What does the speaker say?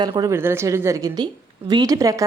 కూడా విడుదల చేయడం జరిగింది. వీటి ప్రకారం.